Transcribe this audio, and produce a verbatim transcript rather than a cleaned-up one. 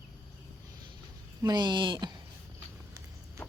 มื้อนี้